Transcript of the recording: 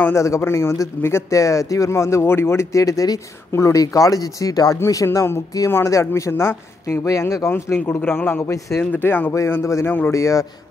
வந்து அதுக்கப்புறம் நீங்கள் வந்து மிக தீவிரமாக வந்து ஓடி ஓடி தேடி தேடி உங்களுடைய college seat admission தான் முக்கியமானதே. அட்மிஷன் தான். நீங்கள் போய் எங்கே கவுன்சிலிங் கொடுக்குறாங்களோ அங்கே போய் சேர்ந்துட்டு அங்கே போய் வந்து பார்த்திங்கன்னா உங்களுடைய.